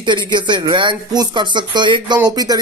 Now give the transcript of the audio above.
तरीके से rank push कर सकते हो, एकदम ओपी।